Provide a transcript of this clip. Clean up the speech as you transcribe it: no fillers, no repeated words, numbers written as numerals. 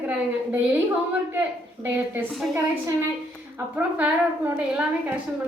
இருக்கிறாங்க. Daily homework, daily test correction, அப்புறம் fair work note எல்லாமே கரெக்ஷன்.